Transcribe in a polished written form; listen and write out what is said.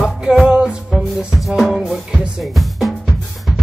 Girls from this town were kissing.